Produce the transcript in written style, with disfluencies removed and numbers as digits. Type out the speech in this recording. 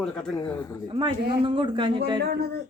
മരുന്നൊന്നും കൊടുക്കാഞ്ഞിട്ടായിരിക്കും.